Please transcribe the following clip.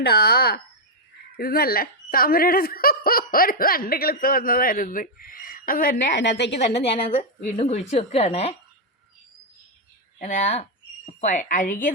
ഇത് നല്ല താമരയുടെ ഒരു തണ്ട് കിളുത്ത് വന്നതായിരുന്നു. അത് തന്നെ അതിനകത്തേക്ക് തന്നെ ഞാനത് വീണ്ടും കുഴിച്ച് വെക്കുകയാണ്. ഞാൻ അഴുകിയ.